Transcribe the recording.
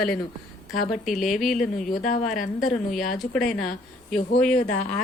కాబట్టి లేవీయులను యూదావారందరును యాజకుడైన యెహోయాదా.